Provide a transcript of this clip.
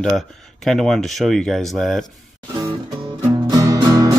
Kind of wanted to show you guys that.